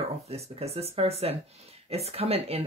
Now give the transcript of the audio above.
Of this, because this person is coming in.